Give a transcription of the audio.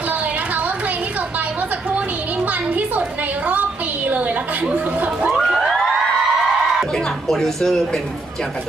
เลยนะคะว่าเพลงที่จบไปเมื่อสักครู่นี้นี่มันที่สุดในรอบปีเลยละกัน เป็นโปรดิวเซอร์เป็น GM การ